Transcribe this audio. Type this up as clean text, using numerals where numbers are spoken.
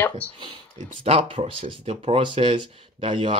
It's that process, the process that your